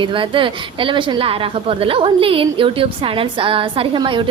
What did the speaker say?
இது வந்து டெலிவிஷனில் ஏர் ஆக போகிறதில்ல. Only in YouTube channels, Saregama YouTube.